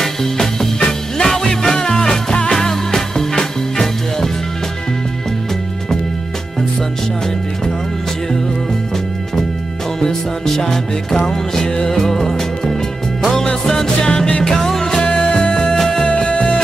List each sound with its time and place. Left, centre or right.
0.0 s music: centre
10.0 s music: centre
14.0 s music: left
14.4 s music: centre
15.0 s music: left
15.5 s music: left
16.3 s music: left